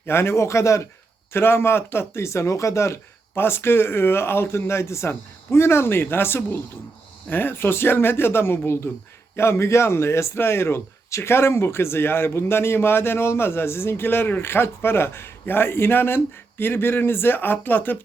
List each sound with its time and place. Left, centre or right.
0.0 s speech: left
1.3 s speech: left